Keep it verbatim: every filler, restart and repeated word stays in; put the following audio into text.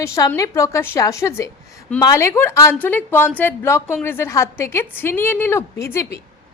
সামনে প্রকাশ্যে আসে যে মালেগড় আঞ্চলিক পঞ্চায়েত ব্লক কংগ্রেসের হাত থেকে ছিনিয়ে নিল বিজেপি।